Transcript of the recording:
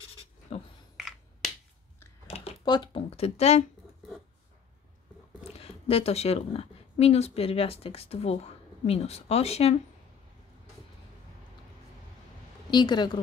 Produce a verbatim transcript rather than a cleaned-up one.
Tu. Podpunkt D. D to się równa minus pierwiastek z dwóch minus osiem. Y.